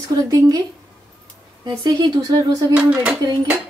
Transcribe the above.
इसको रख देंगे। ऐसे ही दूसरा डोसा भी हम रेडी करेंगे।